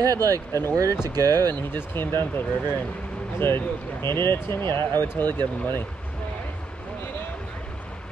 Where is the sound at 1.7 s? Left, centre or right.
Left.